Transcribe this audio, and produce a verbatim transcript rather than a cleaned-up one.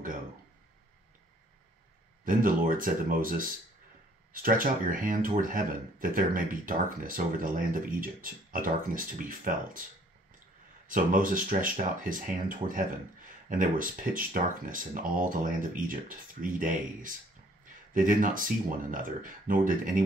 Go. Then the Lord said to Moses, Stretch out your hand toward heaven, that there may be darkness over the land of Egypt, a darkness to be felt. So Moses stretched out his hand toward heaven, and there was pitch darkness in all the land of Egypt three days. They did not see one another, nor did anyone